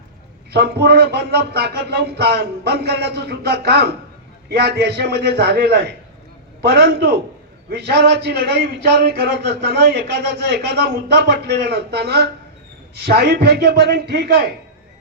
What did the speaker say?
संपूर्ण बंद ताकद लावून बंद करण्याचं सुद्धा काम या देशामध्ये झालेलं आहे. परंतु विचाराची लढाई विचार करत असताना एखाद्याचा एखादा मुद्दा पटलेला नसताना शाई फेकेपर्यंत ठीक आहे.